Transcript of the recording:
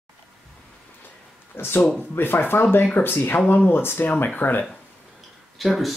So if I file bankruptcy, how long will it stay on my credit? Chapter